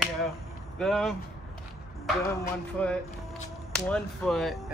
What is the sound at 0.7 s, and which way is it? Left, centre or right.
Speech, centre.